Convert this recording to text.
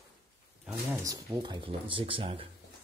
Oh yeah, this wallpaper looks zigzag.